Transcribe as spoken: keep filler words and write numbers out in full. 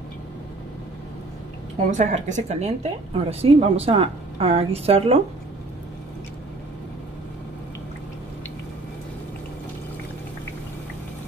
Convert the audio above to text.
Vamos a dejar que se caliente. Ahora sí, vamos a, a guisarlo.